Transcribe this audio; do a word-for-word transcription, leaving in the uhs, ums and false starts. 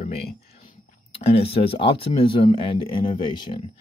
Me. And it says optimism and innovation.